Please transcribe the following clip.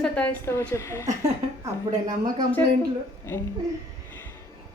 సతాయిస్తావో చెప్పు. అప్పుడే నమ్మ కంప్లైంట్లు.